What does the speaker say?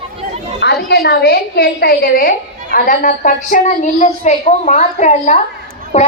ಅದಕ್ಕೆ ನಾವೇನ್ ಕೇಳ್ತಾ ಇದ್ದೇವೆ, ಅದನ್ನ ತಕ್ಷಣ ನಿಲ್ಲಿಸ್ಬೇಕು. ಮಾತ್ರ ಅಲ್ಲ.